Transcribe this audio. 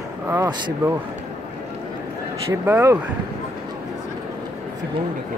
Oh, c'est beau. C'est beau. C'est beau, la.